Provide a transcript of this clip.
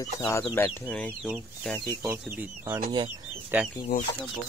साथ बैठे हुए हैं क्यों टैंकी कौन सी बीच पानी है, टैंकी कौन सा बहुत।